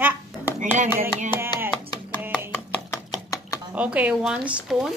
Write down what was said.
Ayan, Okay, like ganyan. That. Okay. Okay, 1 spoon.